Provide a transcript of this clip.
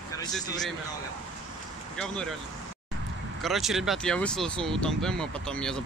Короче, все это время. Говно реально. Короче, ребят, я высосал у тандема, потом я